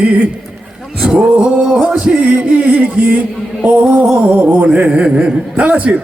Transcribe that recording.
소식이 오네. 다 같이.